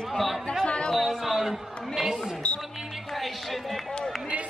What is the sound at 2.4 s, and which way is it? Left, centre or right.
Music, left.